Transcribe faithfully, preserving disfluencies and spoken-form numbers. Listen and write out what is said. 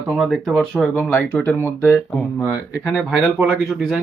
তোমরা দেখতে পাচ্ছ একদম লাইট ওয়েটের মধ্যে। উম, এখানে ভাইরাল পলা কিছু ডিজাইন।